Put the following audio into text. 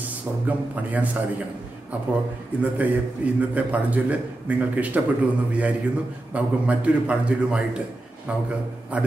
സ്വർഗം പണിയാൻ സാധിക്കണം. അപ്പോൾ ഇന്നത്തെ പഴഞ്ചൊല്ല് നിങ്ങൾക്ക് ഇഷ്ടപ്പെട്ടു എന്ന് വിചാരിക്കുന്നു. നമുക്ക് മറ്റൊരു പഴഞ്ചൊല്ലുമായിട്ട് നമുക്ക് അടുത്ത.